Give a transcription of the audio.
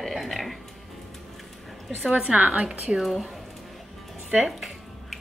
It in there. Just so it's not like too thick.